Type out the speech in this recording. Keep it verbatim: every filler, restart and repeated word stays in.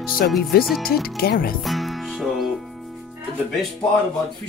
So we visited Gareth. So the best part about